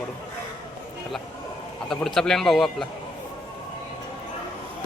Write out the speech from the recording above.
करून. चला, आता पुढचा प्लॅन भाऊ आपला.